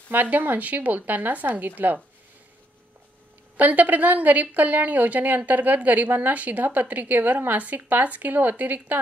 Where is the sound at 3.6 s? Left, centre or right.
Right.